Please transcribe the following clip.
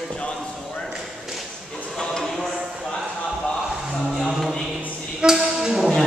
John Zorn. It's called New York Flat Top Box. It's on the album Naked City.